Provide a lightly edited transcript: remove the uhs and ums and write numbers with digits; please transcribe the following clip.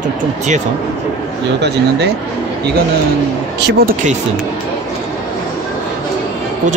좀 뒤에서 여기까지 있는데, 이거는 키보드 케이스.